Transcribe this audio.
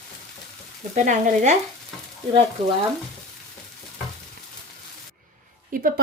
இப்போ நாங்கள் இதை இறக்குவோம். இப்போ.